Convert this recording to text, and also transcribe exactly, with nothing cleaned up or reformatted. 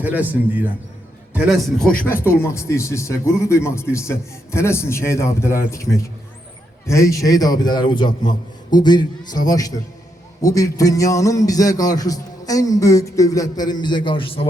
Tələsin deyirəm. Tələsin, xoşbəxt olmaq istəyirsinizsə, qürur duymaq istəyirsinizsə, tələsin şəhid abidələri tikmək. Hey, şəhid abidələri ucaltmaq. Bu bir savaşdır. Bu bir dünyanın bizə qarşı, ən böyük dövlətlərin bizə qarşı savaşı.